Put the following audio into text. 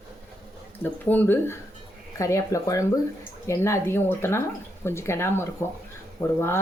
இந்த பூண்டு கறிவேப்பிலை குழம்பு எண்ணெய் அதிகம் ஊற்றினா கொஞ்சம் கெடாமல் இருக்கும். ஒரு